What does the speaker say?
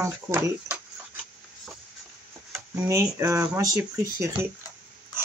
Coller. Mais moi, j'ai préféré.